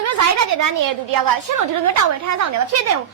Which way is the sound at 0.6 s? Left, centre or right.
Right.